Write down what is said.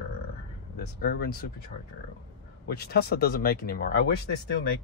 This urban supercharger, which Tesla doesn't make anymore. I wish they still make.